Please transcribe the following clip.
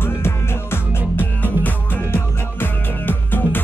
(no speech)